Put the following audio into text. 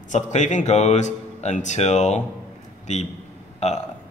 Subclavian goes until the